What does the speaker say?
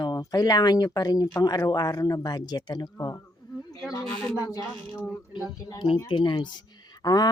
Kailangan nyo pa rin yung pang araw-araw na budget, ano po? Kailangan naman dyan yung maintenance. Maintenance. Ah,